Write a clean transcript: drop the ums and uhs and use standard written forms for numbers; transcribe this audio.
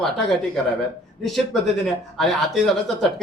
वाटाघाटी कराव्यात निश्चित पद्धतीने. आणि आते झालं तर तटकरे.